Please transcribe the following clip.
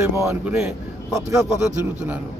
ఏమో అనుకుని కొత్తగా కొత్తగా తిరుగుతున్నారు.